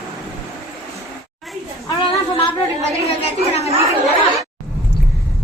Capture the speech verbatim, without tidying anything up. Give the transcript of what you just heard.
அவ்வளோதான். இப்போ மாப்பிள்ளை வீட்டுக்கு பத்திரிக்கை வச்சாச்சு. இப்போ நாங்கள் வீட்டுக்கு போகிறோம்.